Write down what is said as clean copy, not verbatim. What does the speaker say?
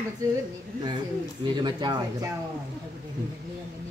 มาซื้อนี่ เออ นี่จะมาจ้อย จ้อย เขาจะไปเรียนอันน